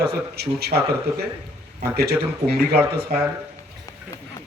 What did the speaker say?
असं छुछा करतं ते आणि त्याच्यातून कोंबडी काढतच खायला.